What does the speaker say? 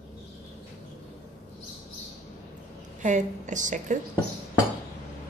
بهذا الشكل.